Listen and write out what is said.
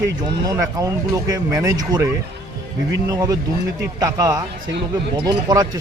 এই জনধন অ্যাকাউন্টগুলোকে ম্যানেজ করে বিভিন্নভাবে দুর্নীতির টাকা সেগুলোকে বদল করার চেষ্টা।